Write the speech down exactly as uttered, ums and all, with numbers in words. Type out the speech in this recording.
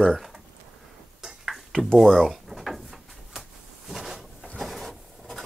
To boil.